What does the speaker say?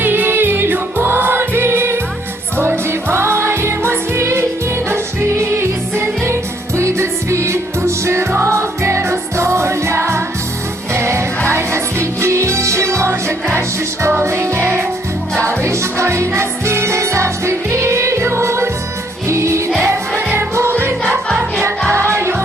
І любові. Сподіваємось, їхні дочки і сини вийдуть світу широке роздолля. Нехай на світі інші, може, кращі школи є, та лиш і на стіни завжди гріють. І де б ми не були, та пам'ятають.